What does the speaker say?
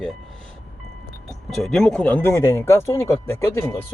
저 리모컨 연동이 되니까 소니 걸 껴드린 거예요.